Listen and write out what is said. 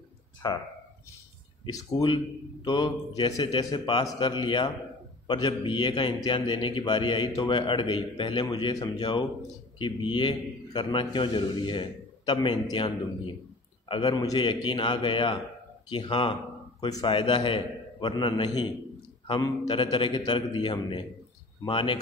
था। स्कूल तो जैसे तैसे पास कर लिया, पर जब बीए का इम्तिहान देने की बारी आई तो वह अड़ गई, पहले मुझे समझाओ कि बीए करना क्यों ज़रूरी है, तब मैं इम्तिहान दूंगी। अगर मुझे यकीन आ गया कि हाँ कोई फ़ायदा है, वरना नहीं। हम तरह तरह के तर्क दिए हमने। माँ ने।